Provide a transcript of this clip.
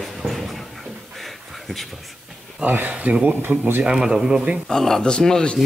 Spaß. Ah, den roten Punkt muss ich einmal darüber bringen. Allah, das mache ich nicht.